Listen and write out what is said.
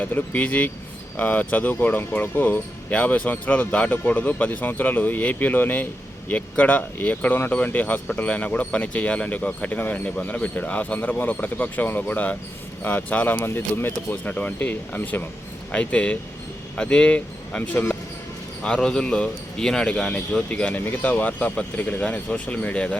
PG చదువుకోవడం కొరకు 50 సంవత్సరాలు దాటకూడదు, 10 సంవత్సరాలు ఏపీలోనే ఎక్కడ ఉన్నటువంటి హాస్పిటల్ అయినా కూడా పని చేయాలని ఒక కఠినమైన నిబంధన పెట్టాడు. ఆ సందర్భంలో ప్రతిపక్షంలో కూడా చాలామంది దుమ్మెత్తి పోసినటువంటి అంశము. అయితే అదే అంశం ఆ రోజుల్లో ఈనాడు కానీ, జ్యోతి కానీ, మిగతా వార్తాపత్రికలు కానీ, సోషల్ మీడియా కానీ.